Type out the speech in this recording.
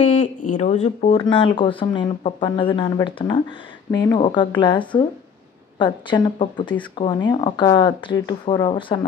ఈరోజు పూర్ణాల కోసం నేను పప్పు అన్నది నానబెడుతున్నా. నేను ఒక గ్లాసు పచ్చెనపప్పు తీసుకొని ఒక 3 to 4 hours అన్నది.